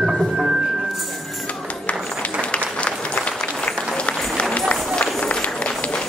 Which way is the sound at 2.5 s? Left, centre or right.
Left.